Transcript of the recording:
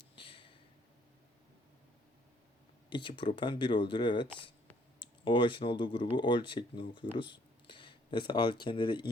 2 propen 1 oldür, evet. OH'ın olduğu grubu ol şeklinde okuyoruz. Mesela alkenlere.